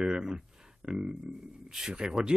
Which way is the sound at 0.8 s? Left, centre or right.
Centre.